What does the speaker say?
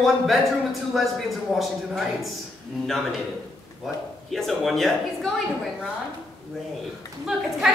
One bedroom with two lesbians in Washington Heights. Nominated. What? He hasn't won yet. He's going to win, Ron. Right. Look, it's kind